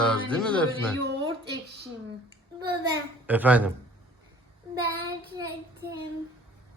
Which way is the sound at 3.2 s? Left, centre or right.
Centre.